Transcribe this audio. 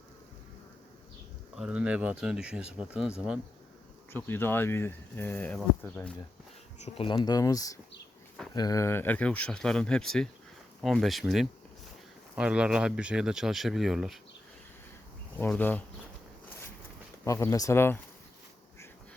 Arının ebatını düşünüp hesapladığınız zaman çok ideal bir ebattır bence. Şu kullandığımız erkek uçakların hepsi 15 milim. Arılar rahat bir şekilde çalışabiliyorlar. Orada bakın mesela.